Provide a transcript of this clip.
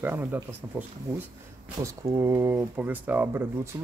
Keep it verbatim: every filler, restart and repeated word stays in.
De data asta am fost cu gust, a fost cu povestea brăduțului.